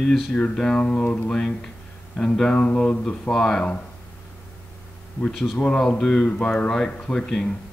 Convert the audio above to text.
Easier download link and download the file, which is what I'll do by right-clicking.